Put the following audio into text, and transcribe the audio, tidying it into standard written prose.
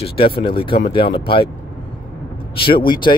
Is definitely coming down the pipe. Should we take